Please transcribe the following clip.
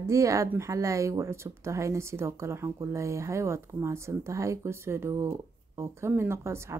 Haddii aad maxalaa igu cusub tahayna, sidoo kale waxaan ku leeyahay waad ku mahadsan tahay, kusoo dhawow oo kamid noqo asxaab.